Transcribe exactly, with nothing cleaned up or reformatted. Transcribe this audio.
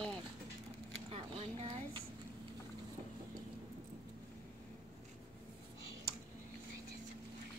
That one does.